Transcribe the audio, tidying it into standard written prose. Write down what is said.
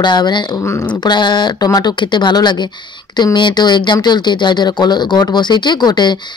পোড়া টমেটো খেতে ভালো লাগে, কিন্তু মেয়ে তো এক্সাম চলছে, তাই ধরে ঘট বসেছে, ঘটে।